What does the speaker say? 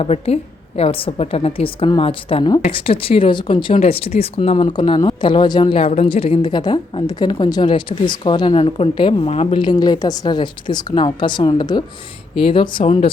కాబట్టి ఎవరి సపోర్ట్ అయినా తీసుకుని మార్చుతాను. నెక్స్ట్ వచ్చి ఈరోజు కొంచెం రెస్ట్ తీసుకుందాం అనుకున్నాను. తెల్లవారుజామున లేవడం జరిగింది కదా, అందుకని కొంచెం రెస్ట్ తీసుకోవాలని అనుకుంటే మా బిల్డింగ్లో అయితే అసలు రెస్ట్ తీసుకునే అవకాశం ఉండదు. ఏదో ఒక సౌండ్.